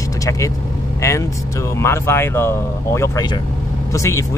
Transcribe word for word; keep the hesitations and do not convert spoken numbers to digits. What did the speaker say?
To check it and to modify the oil pressure to see if we.